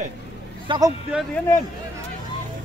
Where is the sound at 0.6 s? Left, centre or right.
Centre.